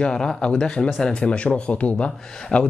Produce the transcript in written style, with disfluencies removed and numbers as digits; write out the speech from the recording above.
أو داخل مثلا في مشروع خطوبة أو.